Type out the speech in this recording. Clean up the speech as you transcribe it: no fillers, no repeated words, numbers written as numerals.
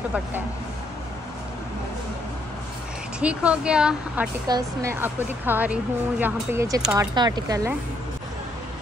दुपट्टा है। ठीक हो गया। आर्टिकल्स मैं आपको दिखा रही हूँ। यहाँ पे ये जकार्ड का आर्टिकल है।